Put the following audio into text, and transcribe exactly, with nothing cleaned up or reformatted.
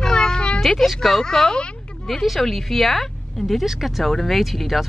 Dit is Coco. Dit is Olivia. En dit is Cato, dan weten jullie dat.